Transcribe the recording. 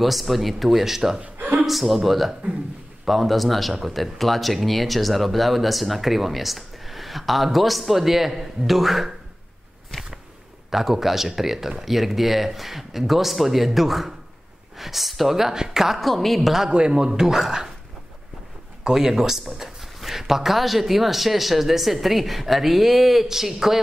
Gospodnji, tu je što? Sloboda. Pa onda znaš, ako te tlače, gnječe, zarobljavaju, da si na krivom mjestu. A Gospod je duh. Tako kaže prije toga. Jer gdje je Gospod je duh. Stoga, kako mi blagujemo duha? Koji je Gospod? Pa kaže ti Ivan 6.63: riječi koje